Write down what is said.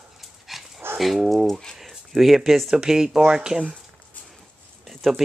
Ooh, you hear Pistol Pete barking? Pistol Pete.